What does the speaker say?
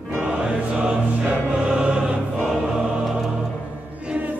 Rise up, shepherd and follower.